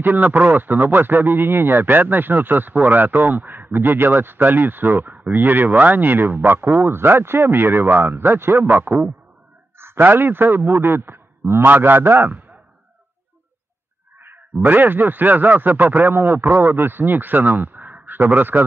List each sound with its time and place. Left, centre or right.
0.0 s a man's voice: right
14.6 s a man's voice: right